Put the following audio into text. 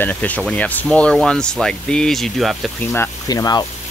Beneficial. When you have smaller ones like these, you do have to clean them out.